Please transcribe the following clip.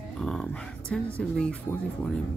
Tentatively 1440.